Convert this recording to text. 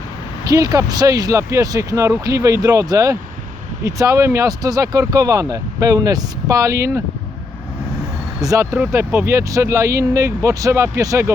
Kilka przejść dla pieszych na ruchliwej drodze i całe miasto zakorkowane, pełne spalin, zatrute powietrze dla innych, bo trzeba pieszego.